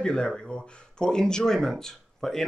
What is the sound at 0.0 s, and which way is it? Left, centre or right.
Speech, centre.